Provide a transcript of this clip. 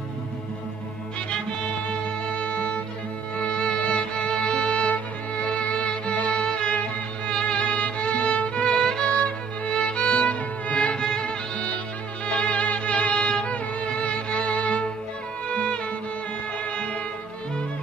(no speech)